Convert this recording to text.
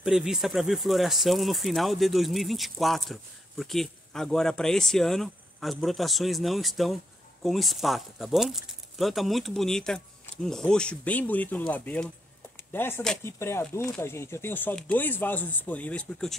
Prevista para vir floração no final de 2024, porque agora para esse ano as brotações não estão com espata, tá bom? Planta muito bonita, um roxo bem bonito no labelo. Dessa daqui pré-adulta, gente, eu tenho só dois vasos disponíveis, porque eu